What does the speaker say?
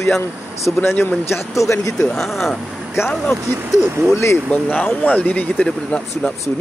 Yang sebenarnya menjatuhkan kita. Kalau kita boleh mengawal diri kita daripada nafsu-nafsu.